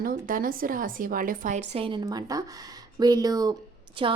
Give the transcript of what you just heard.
ధనుసు రాశి వాళ్ళు ఫైర్ సైన్ అనమాట. వీళ్ళు.